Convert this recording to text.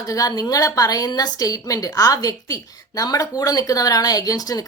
നിങ്ങളെ പറയുന്ന സ്റ്റേറ്റ്മെന്റ്, ആ വ്യക്തി നമ്മുടെ കൂടെ നിൽക്കുന്നവരാണോ എഗൻസ്റ്റ്.